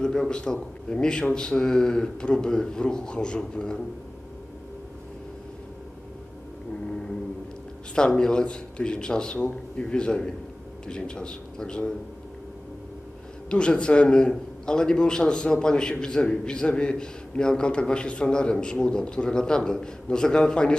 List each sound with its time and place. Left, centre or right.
0.0 s a man's voice: centre
7.9 s a man's voice: centre
13.5 s a man's voice: centre